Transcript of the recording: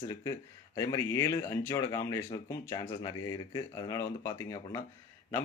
இருக்குது. அதே மாதிரி 7 5ஓட காம்பினேஷனுக்கும் சான்சஸ் நிறைய இருக்குது. அதனால் வந்து பார்த்தீங்க அப்படின்னா நம்ம